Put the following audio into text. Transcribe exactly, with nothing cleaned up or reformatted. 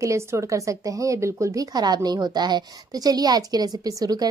के लिए स्टोर कर सकते हैं, ये बिल्कुल भी ख़राब नहीं होता है। तो चलिए आज की रेसिपी शुरू कर।